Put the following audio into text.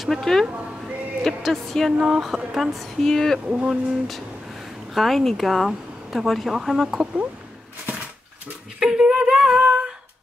Mittel gibt es hier noch ganz viel und Reiniger. Da wollte ich auch einmal gucken. Ich bin wieder da!